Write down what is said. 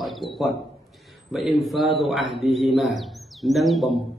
ឲ្យពួកគាត់ វអ៊ីនហ្វាឌូអាហឌីហ៊ីម៉ា និងបំ